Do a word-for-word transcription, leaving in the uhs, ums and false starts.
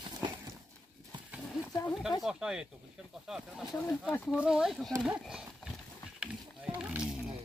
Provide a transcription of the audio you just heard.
Deixa eu encostar aí, tu. Deixa eu encostar. Deixa eu encostar aí, que eu quero ver. Aí.